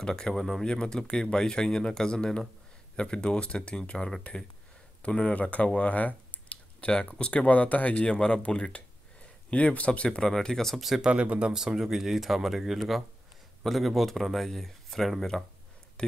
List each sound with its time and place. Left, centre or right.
0.0 s speech: centre
7.4 s speech: left; by 10.8 s centre
10.8 s speech: centre
11.1 s speech: right; by 15.4 s centre
16.0 s speech: left